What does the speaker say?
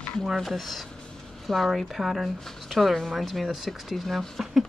More of this flowery pattern. This totally reminds me of the 60s now.